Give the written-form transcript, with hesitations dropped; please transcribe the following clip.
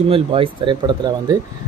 boys திரைப்படத்தில் வந்து